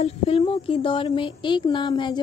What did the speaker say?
फिल्मों की दौर में एक नाम है जो।